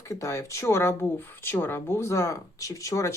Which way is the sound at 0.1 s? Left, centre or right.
Left.